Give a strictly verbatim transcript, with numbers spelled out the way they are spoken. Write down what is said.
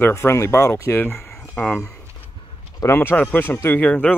They're a friendly bottle kid. Um, but I'm gonna try to push them through here. They're